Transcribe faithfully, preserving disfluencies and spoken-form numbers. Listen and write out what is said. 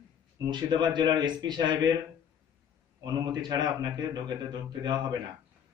মুর্শিদাবাদ জেলার এসপি সাহেবের অনুমতি ছাড়া আপনাকে ঢোকাতে ঢুকতে দেওয়া হবে না।